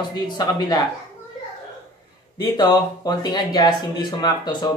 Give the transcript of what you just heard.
Tapos dito sa kabila, dito, konting adjust, hindi sumakto. So,